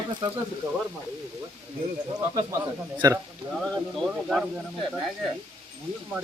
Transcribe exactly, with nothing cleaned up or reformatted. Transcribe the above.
Sir.